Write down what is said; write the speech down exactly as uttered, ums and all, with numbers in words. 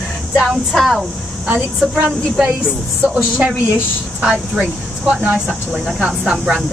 Downtown, and it's a brandy-based sort of sherry-ish type drink. It's quite nice actually, and I can't stand brandy.